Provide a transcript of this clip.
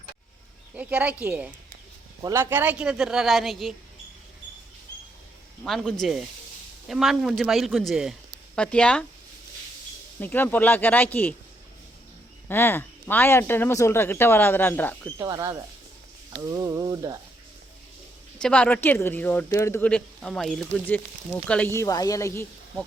ஏ கெராக்கி கொல்லா கெராக்கியில் திருறடா இன்னைக்கு. மான் குஞ்சு, ஏ மான் குஞ்சு, மயில் குஞ்சு பாத்தியா? இன்னைக்கெல்லாம் பொல்லா கெராக்கி. ஆ மாயாட்ட என்னமோ சொல்கிற, கிட்ட வராதடான்றா. கிட்ட வராத ஓடா. சரிப்பா, ரொட்டி எடுத்துக்கிட்டி, ரொட்டி எடுத்துக்கிட்டு. ஆமாம், மயில் குஞ்சு, மூக்கழகி, வாயழகி.